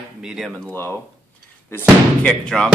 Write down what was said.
Medium, and low. This is the kick drum.